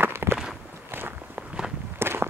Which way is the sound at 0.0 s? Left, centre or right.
Right.